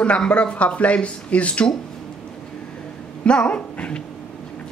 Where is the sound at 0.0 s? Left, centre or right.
Left.